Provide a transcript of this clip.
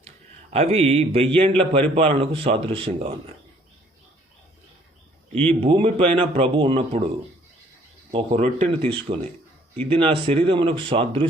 అవి వెయ్యేండ్ల పరిపాలనకు సాదృశ్యంగా ఉన్నాయి. ఈ భూమిపైన ప్రభు ఉన్నప్పుడు ఒక రొట్టెను తీసుకొని ఇది నా శరీరమునకు.